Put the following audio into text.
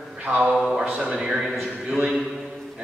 How our seminarians are doing.